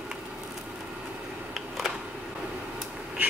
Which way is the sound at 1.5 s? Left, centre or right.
Centre.